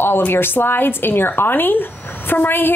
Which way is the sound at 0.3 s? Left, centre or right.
Left.